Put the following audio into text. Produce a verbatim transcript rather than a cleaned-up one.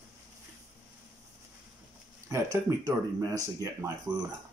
Yeah, it took me thirty minutes to get my food.